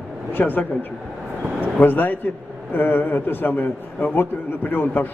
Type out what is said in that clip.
Сейчас заканчиваю. Вы знаете, это самое, вот Наполеон.